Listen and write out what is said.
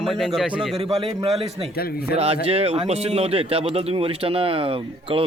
घरकुलं गरिबाले मिळालेच नाही. बरं, आज जे उपस्थित नव्हते त्याबद्दल तुम्ही वरिष्ठांना कळवलं?